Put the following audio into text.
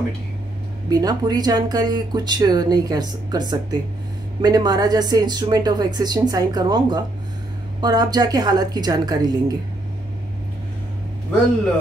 बिना पूरी जानकारी कुछ नहीं कर सकते। मैंने महाराजा से instrument of accession sign करवाऊंगा और आप जाके हालात की जानकारी लेंगे। वेल,